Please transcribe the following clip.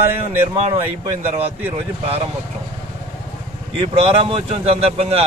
ఆలయం నిర్మాణం అయిపోయిన తర్వాత ఈరోజు ప్రారంభోత్సవం. ఈ ప్రారంభోత్సవం సందర్భంగా